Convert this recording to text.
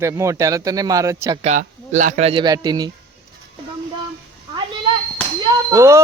मोठ्याला तर नाही मारत छक्का लाकडाच्या बॅटीनी. ओ.